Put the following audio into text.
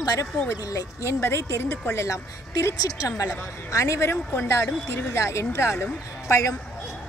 வரப்போவதில்லை என்பதை தெரிந்து கொள்ளலாம். திருச்சிற்றம்பலம் அனைவரும் கொண்டாடும் திருவிழா என்றாலும் பழம்.